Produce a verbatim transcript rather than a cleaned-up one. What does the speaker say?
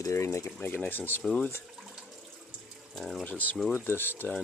Area, make it, make it nice and smooth. And once it's smooth, just uh,